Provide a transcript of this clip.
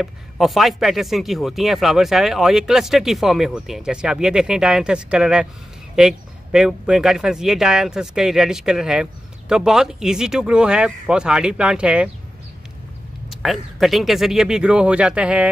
और 5 पेटल्स इनकी होती हैं, फ्लावर्स है, और ये क्लस्टर की फॉर्म में होते हैं। जैसे आप ये देख रहे हैं डायंथस कलर है, एक गार्डन फ्रेंड्स ये डायंथस का रेडिश कलर है। तो बहुत easy to grow है, बहुत हार्डी प्लांट है, कटिंग के ज़रिए भी ग्रो हो जाता है।